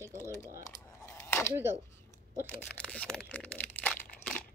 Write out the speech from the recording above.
Take a little while. Here we go. What the? Okay, here we go.